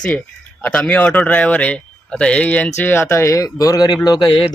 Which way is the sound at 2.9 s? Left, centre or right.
Left.